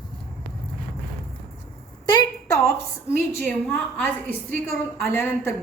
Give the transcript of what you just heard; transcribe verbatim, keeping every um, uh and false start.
ते टॉप्स मी जेव्हा आज इस्त्री करून आल्यानंतर.